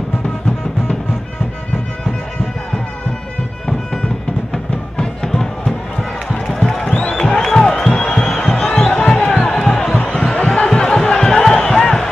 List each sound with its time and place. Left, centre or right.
4.9 s music: centre
6.9 s music: centre
7.2 s music: centre
9.4 s a sound: centre
9.9 s music: left